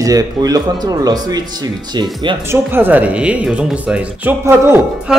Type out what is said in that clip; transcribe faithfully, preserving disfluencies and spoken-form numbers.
이제 보일러 컨트롤러 스위치 위치에 있고요. 소파 자리 요 정도 사이즈. 소파도 한